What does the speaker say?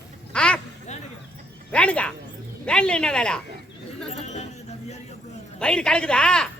ஆ வேணுக்கா? வேன்ல என்ன வேலை? வயிறு கலக்குதா?